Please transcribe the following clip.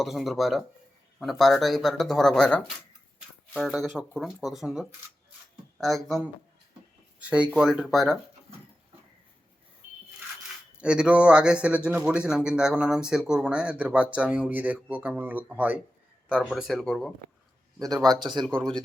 কত সুন্দর পায়রা, মানে পায়রাটা, এই পায়রাটা ধরা পায়রা। পায়রাটাকে শখ করুন কত সুন্দর, একদম সেই কোয়ালিটির পায়রা। এই দুটো আগে সেলের জন্য বলেছিলাম, কিন্তু এখন আর আমি সেল করবো না। এদের বাচ্চা আমি উড়িয়ে দেখবো কেমন হয়, তারপরে সেল করব। এদের বাচ্চা সেল করবো যদি।